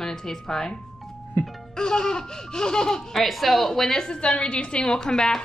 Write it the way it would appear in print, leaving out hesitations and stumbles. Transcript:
Want to taste pie? When this is done reducing, we'll come back